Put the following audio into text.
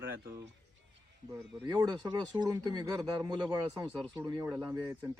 राहतो. बरं बरं, एवढं सगळं सोडून तुम्ही घरदार, मुलं बाळ, संसार सोडून एवढ्या लांब यायचं आणि.